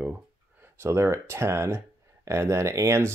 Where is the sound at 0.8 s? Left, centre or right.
Right.